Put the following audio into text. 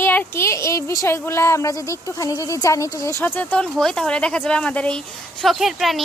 এই আর কি, এই বিষয়গুলো আমরা যদি একটুখানি যদি জানি, একটু যদি সচেতন হই, তাহলে দেখা যাবে আমাদের এই শখের প্রাণী।